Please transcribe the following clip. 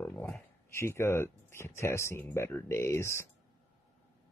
Horrible. Chica has seen better days.